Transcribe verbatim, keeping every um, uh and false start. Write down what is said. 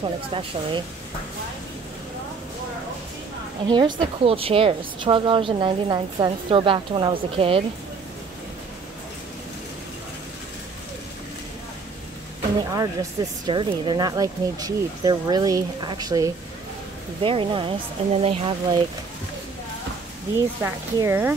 One especially. And here's the cool chairs, twelve dollars and ninety-nine cents, throwback to when I was a kid. And they are just this sturdy. They're not like made cheap. They're really actually very nice. And then they have like these back here.